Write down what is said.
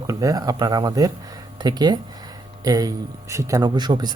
করলে আপনারা আমাদের থেকে এই শিক্ষানবিশ অফিসার।